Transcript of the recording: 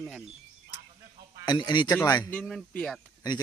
แน่น อันนี้จักไร ดินมันเปียก อันนี้